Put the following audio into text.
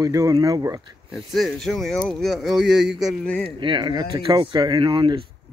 We do in Millbrook. That's it. Show me. Oh yeah. Oh yeah. You got it in. Yeah, I got the coca in on this.